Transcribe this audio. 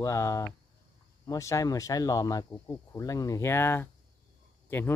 Muab saib mus saib los mas kuv kuj khuv leej nws thiab. Ces hnub